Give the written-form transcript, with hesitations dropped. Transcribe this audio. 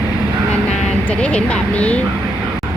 นานๆจะได้เห็นแบบนี้